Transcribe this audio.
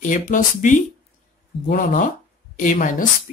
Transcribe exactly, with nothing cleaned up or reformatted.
A plus B ଗୁଣନ A minus B.